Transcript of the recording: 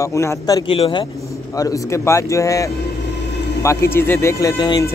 69 kilo है। और उसके बाद जो है बाकी चीज़ें देख लेते हैं इनसे।